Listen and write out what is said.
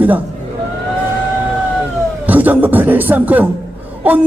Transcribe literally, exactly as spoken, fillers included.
부정부패를 일삼고.